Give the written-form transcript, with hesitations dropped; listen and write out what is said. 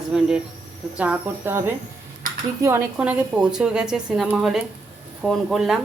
হাজব্যান্ডের তো চা করতে হবে। প্রীতি অনেকক্ষণ আগে পৌঁছেও গেছে সিনেমা হলে, ফোন করলাম।